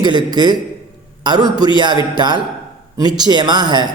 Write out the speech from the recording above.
எங்களுக்கு அருள் புரியாவிட்டால் நிச்சயமாக.